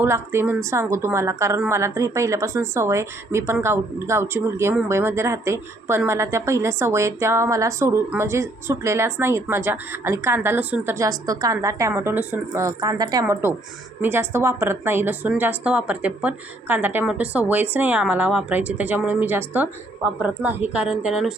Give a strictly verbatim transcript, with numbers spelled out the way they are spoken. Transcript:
लागते म्हणून सांगू तुम्हाला, कारण मला तर ही पहिल्यापासून सवय. मी पण गाव गावची मुलगी आहे, मुंबईमध्ये राहते, पण मला त्या पहिल्या सवय त्या मला सोडू म्हणजे सुटलेल्याच नाही आहेत माझ्या. आणि कांदा लसूण तर जास्त, कांदा टॅमॅटो लसूण, कांदा टॅमॅटो मी जास्त वापरत नाही, लसूण जास्त वापरते, पण कांदा टॅमॅटो सवयच नाही आम्हाला वापरायची, त्याच्यामुळे मी जास्त वापरत नाही, कारण त्यांना नुसतं.